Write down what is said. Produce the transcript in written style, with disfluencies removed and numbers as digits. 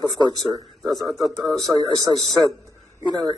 Of court, sir. As I said in our